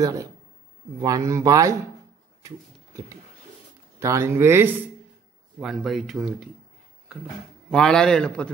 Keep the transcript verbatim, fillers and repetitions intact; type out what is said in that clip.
One by two കിട്ടി. Tan inverse one by two എന്ന് കിട്ടി. കണ്ടോ? വളരെ എളുപ്പത്തിൽ.